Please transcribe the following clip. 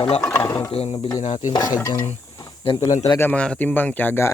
Wala, kakunti yung nabili natin. Sadyang ganito lang talaga mga katimbang, tiyaga.